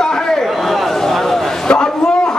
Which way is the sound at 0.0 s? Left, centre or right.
Centre.